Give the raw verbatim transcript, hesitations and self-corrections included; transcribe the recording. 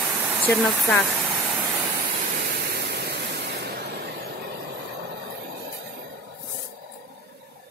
В Черновцах.